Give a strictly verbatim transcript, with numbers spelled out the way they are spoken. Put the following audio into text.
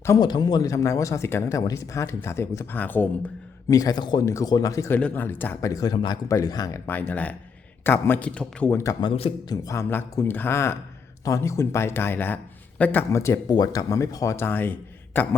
ทั้งหมดทั้งมวลเลยทำนายว่าชาวราศีกันย์ตั้งแต่วันที่ สิบห้า ถึง สามสิบเอ็ด พฤษภาคม มีใครสักคนหนึ่งคือคนรักที่เคยเลิกลาหรือจากไปหรือเคยทำร้ายคุณไปหรือห่างกันไปนั่นแหละ กลับมาคิดทบทวนกลับมารู้สึกถึงความรักคุณค่า ตอนที่คุณไปไกลแล้ว และกลับมาเจ็บปวดกลับมาไม่พอใจ กลับมา